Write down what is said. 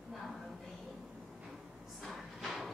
Não, não tem. Sabe?